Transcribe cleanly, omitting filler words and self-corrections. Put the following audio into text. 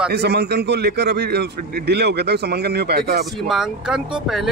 नहीं, सीमांकन को लेकर अभी डिले हो गया था, सीमांकन नहीं हो पाया था। सीमांकन तो पहले।